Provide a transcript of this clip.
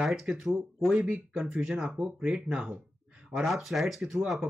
Slides के through कोई भी कंफ्यूजन आपको क्रिएट ना हो और आप स्लाइड्स के थ्रू आप।